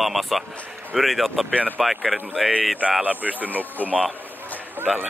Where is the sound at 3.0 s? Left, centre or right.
Right.